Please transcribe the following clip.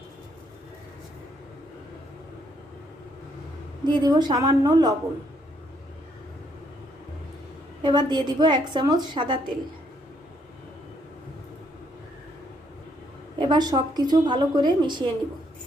দিয়ে দিব সামান্য লবণ। এবার দিয়ে দিব 1 চামচ সাদা তেল। এবার সব কিছু ভালো করে মিশিয়ে নিব।